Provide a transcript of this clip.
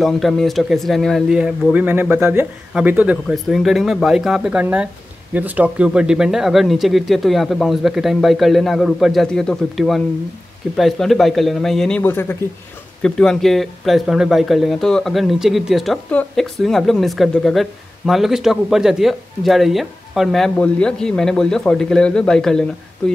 Long term में ये stock कैसी रहने वाली है वो भी मैंने बता दिया। अभी तो देखो guys, swing trading में बाई कहाँ पे करना है ये तो स्टॉक के ऊपर डिपेंड है। अगर नीचे गिरती है तो यहाँ पे बाउंस बैक के टाइम बाई कर लेना, अगर ऊपर जाती है तो 51 की प्राइस पॉइंट पे बाई कर लेना। मैं ये नहीं बोल सकता कि 51 के प्राइस पॉइंट पे बाई कर लेना। तो अगर नीचे गिरती है स्टॉक तो एक स्विंग आप लोग मिस कर दोगे। अगर मान लो कि स्टॉक ऊपर जा रही है और मैंने बोल दिया 40 के लेवल पे बाई कर लेना, तो।